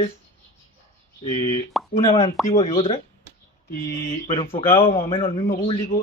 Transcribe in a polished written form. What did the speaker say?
Una más antigua que otra, pero enfocado más o menos al mismo público.